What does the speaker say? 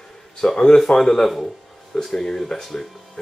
So I'm going to find a level that's going to give me the best loop.